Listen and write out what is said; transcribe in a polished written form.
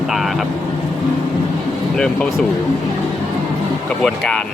ตาครับ เริ่มเข้าสู่ กระบวนการ